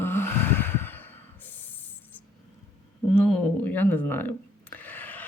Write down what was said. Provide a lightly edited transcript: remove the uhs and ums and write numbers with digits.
Ну, я не знаю.